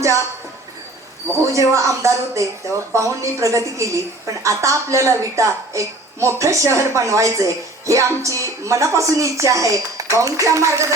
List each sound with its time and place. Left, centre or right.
0.0 s speech: right
1.5 s speech: right